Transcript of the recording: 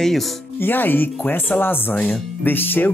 Isso. E aí, com essa lasanha, deixei o